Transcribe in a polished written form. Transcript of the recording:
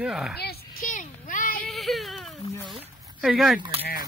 Yeah. Just kidding, right? No. Hey, you guys.